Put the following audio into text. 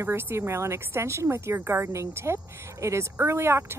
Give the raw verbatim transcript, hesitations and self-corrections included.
University of Maryland Extension with your gardening tip. It is early October.